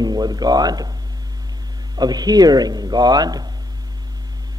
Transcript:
With God, of hearing God.